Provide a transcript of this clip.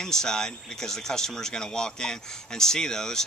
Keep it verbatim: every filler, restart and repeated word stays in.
Inside, because the customer is gonna walk in and see those.